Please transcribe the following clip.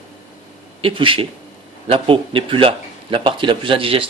Épluché. La peau n'est plus là, la partie la plus indigeste.